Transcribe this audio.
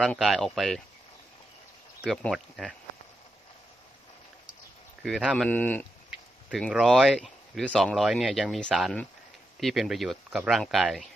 ร่างกายออกไป เกือบหมดนะ คือถ้ามัน ถึง100หรือ200เนี่ยยังมีสาร ที่เป็นประโยชน์กับร่างกาย